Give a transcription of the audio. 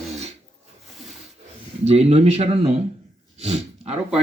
যে এই নৈমিষারণ্য আরও কয়েক।